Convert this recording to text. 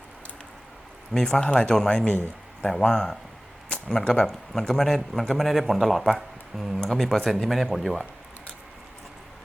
มีฟ้าทลายโจรไหมมี แต่ว่า มันก็แบบมันก็ไม่ได้ได้ผลตลอดปะมันก็มีเปอร์เซ็นต์ที่ไม่ได้ผลอยู่อะ